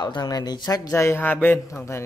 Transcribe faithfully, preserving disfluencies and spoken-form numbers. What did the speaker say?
Thằng này thì xách dây hai bên, thằng này.